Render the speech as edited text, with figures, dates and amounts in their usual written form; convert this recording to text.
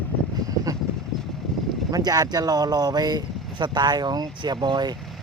มันจะอาจจะหล่อๆไปสไตล์ของเสี่ยบอย